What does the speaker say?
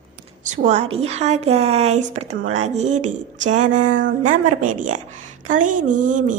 Swadiha guys, bertemu lagi di channel Namar Media. Kali ini.